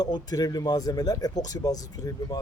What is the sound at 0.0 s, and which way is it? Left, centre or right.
Speech, left.